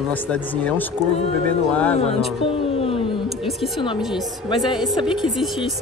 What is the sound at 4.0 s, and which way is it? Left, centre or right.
Speech, centre.